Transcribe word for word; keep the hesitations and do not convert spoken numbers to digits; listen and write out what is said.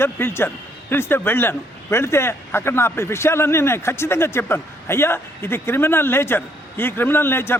గారు పిలిచారు. పిలిస్తే వెళ్ళాను. వెళితే అక్కడ నా విషయాలన్నీ నేను ఖచ్చితంగా చెప్పాను. అయ్యా, ఇది క్రిమినల్ నేచర్, ఈ క్రిమినల్ నేచర్.